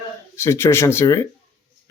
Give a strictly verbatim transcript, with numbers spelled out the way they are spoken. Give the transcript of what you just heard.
Situations ఇవి.